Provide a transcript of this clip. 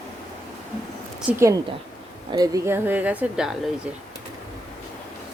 চিকেনটা, আর এদিকে হয়ে গেছে ডাল, ওই যে।